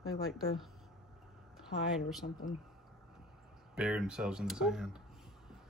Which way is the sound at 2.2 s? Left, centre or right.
Left.